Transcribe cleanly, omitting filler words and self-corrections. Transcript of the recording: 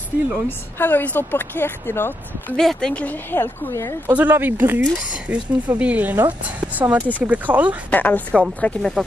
Stillongs. Her har vi stått parkert i natt. Vet egentlig ikke helt hvor vi er. Og så la vi brus utenfor bilen i natt, sånn at de skulle bli kald. Jeg elsker antrekket mitt.